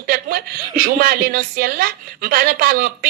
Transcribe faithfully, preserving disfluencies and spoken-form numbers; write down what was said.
Tèt mwen, jou m ale nan syèl la, m pa nan pale anpil.